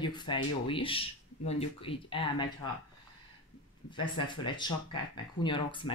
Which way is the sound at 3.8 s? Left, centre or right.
Centre.